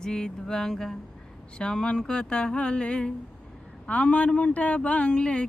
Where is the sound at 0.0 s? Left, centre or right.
Centre.